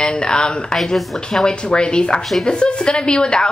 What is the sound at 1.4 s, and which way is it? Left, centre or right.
A woman's voice, left.